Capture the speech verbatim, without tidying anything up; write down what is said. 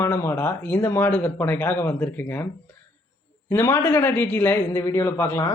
மாடா இந்த மாடு விற்பனைக்காக வந்திருக்குங்க. இந்த மாட்டுக்கான டீட்டெயிலை இந்த வீடியோவில் பார்க்கலாம்.